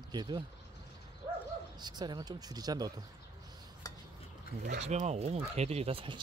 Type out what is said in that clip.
얘도 식사량을 좀 줄이자. 너도. 우리 집에만 오면 개들이 다.